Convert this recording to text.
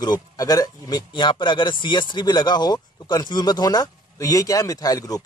Group. अगर यहाँ पर अगर CH3 भी लगा हो तो कंफ्यूज मत होना। तो ये क्या है, मिथाइल ग्रुप।